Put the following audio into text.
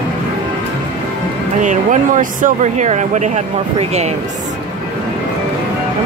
I needed one more silver here and I would have had more free games.